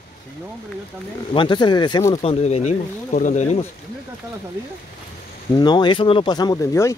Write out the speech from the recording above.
Sí, hombre, yo también. Bueno, entonces regresémonos por donde venimos. Por donde venimos. ¿Dónde está la salida? No, eso no lo pasamos desde hoy.